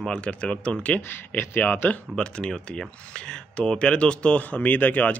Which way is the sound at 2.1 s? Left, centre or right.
Centre.